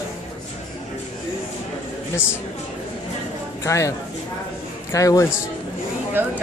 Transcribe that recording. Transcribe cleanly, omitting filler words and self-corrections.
Miss Kaya. Kaya Woods. There you go.